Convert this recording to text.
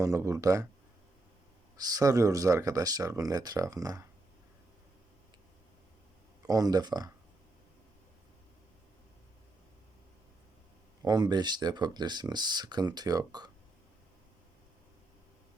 Sonra burada sarıyoruz arkadaşlar bunun etrafına. 10 defa. 15 de yapabilirsiniz. Sıkıntı yok.